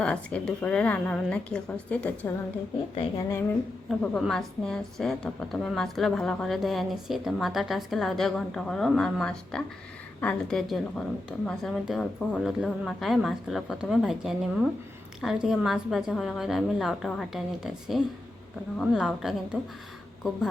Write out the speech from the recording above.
আজকে দুপুরে রান্না বান্না কী করছি তো চলুন দেখি। তো এখানে আমি বাবা মাছ নিয়ে আসছে। তো প্রথমে মাছগুলো ভালো করে ধুয়ে নিছি। তো মাথাটা আজকে লাউ দিয়ে ঘন্ট করুম আর মাছটা আলু দিয়ে ঝোল করুম। তো মাছের মধ্যে অল্প হলুদ লবণ মাখায় মাছগুলো প্রথমে ভাজিয়ে নিমু। আর এদিকে মাছ ভাজা করে করে আমি লাউটাও কাটিয়ে নিতেছি। তো তখন লাউটা কিন্তু খুব ভালো।